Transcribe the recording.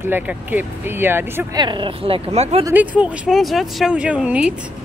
Lekker kip. Ja, die is ook erg lekker. Maar ik word er niet voor gesponsord. Sowieso niet.